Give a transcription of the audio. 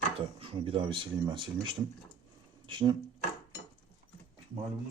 Hatta şunu bir daha bir sileyim, ben silmiştim. Şimdi malumunuz.